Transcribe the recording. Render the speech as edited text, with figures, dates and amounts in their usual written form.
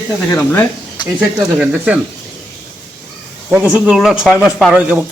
দেখেন আপনি, এই সাইডটা দেখেন, দেখছেন কত সুন্দর উলান, 6 মাস পার হয়ে কেবল।